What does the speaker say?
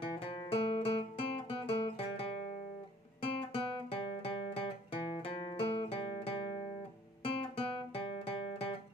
(no speech)